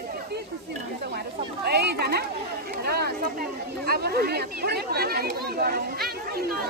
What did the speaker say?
कति खुसी हुनुहुन्छ उहाँहरू सबैजना। र अब हामी यहाँ थोरै कुराकानी पनि गरौँ।